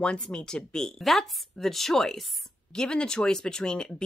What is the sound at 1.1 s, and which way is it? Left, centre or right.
Speech, centre.